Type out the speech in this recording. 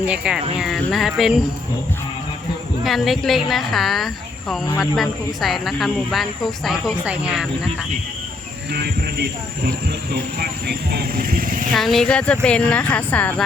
รยากาศงานนะคะเป็น งานเล็กๆนะคะ ของวัดบ้านโคกไทรนะคะ หมู่บ้านโคกไทรโคกไทรงามนะคะ นายประดิษฐ์ผลประสงค์บ้านแสงทองหมู่ที่ ทางนี้ก็จะเป็นนะคะศาลา